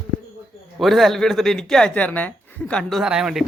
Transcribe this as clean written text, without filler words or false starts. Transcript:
ഒരു സെൽഫി എടുത്തിട്ട് എനിക്ക് അയച്ചു തരണേ, കണ്ടു എന്ന് അറിയാൻ വേണ്ടിയിട്ട്.